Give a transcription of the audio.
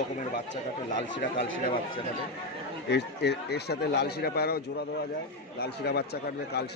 রকমের বাচ্চা কাটে, লাল শিরা কালশিরা বাচ্চা কাটে। এর সাথে লাল শিরা পায়রাও জোড়া দেওয়া যায়, লাল শিরা বাচ্চা কাটবে, কাল।